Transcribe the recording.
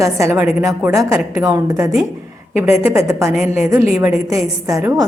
సెలవు అడిగినా కూడా కరెక్ట్గా ఉండదు అది. ఇప్పుడైతే పెద్ద పనేం లేదు, లీవ్ అడిగితే ఇస్తారు.